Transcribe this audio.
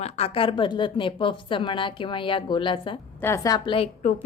आकार बदलत नाही, पफचा म्हणा किंवा या गोलाचा. तर असा आपला एक टोपी.